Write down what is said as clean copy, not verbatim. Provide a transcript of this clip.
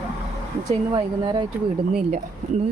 എന്നുവെച്ചാൽ ഇന്ന് വൈകുന്നേരമായിട്ട് വിടുന്നില്ല. ഇന്ന്.